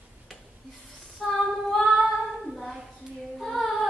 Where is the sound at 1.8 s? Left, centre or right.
Centre.